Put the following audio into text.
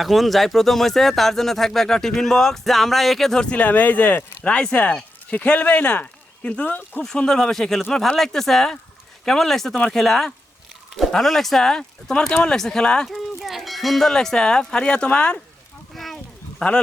এখন যাই প্রথম হয়েছে তার জন্য থাকবে একটা টিফিন বক্স। যে আমরা একে ধরছিলাম, এই যে রাইসা, সে খেলবেই না, কিন্তু খুব সুন্দরভাবে সে খেলো। তোমার ভালো লাগতেছে? কেমন লাগছে তোমার খেলা? ভালো লাগছে? তোমার কেমন লাগছে খেলা? সুন্দর লাগছে। ফারিয়া তোমার ভালো?